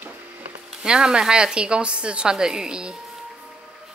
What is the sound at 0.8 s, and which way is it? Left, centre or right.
Speech, centre.